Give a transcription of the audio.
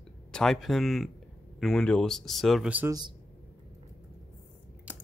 Type in Windows services.